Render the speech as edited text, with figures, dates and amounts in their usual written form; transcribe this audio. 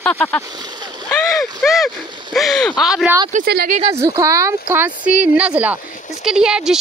आप रात को इसे लगेगा जुकाम, खांसी, नज़ला। इसके लिए।